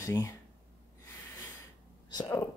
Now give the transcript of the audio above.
See? So.